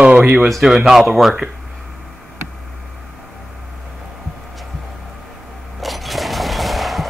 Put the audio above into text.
He was doing all the work.